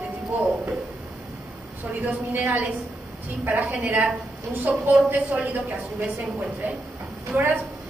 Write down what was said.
De tipo sólidos minerales, ¿sí? Para generar un soporte sólido que a su vez se encuentre fluorado.